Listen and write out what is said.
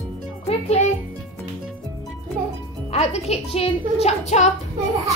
Quickly. Out the kitchen. Chop, chop.